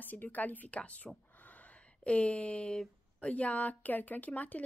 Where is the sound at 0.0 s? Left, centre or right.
Left.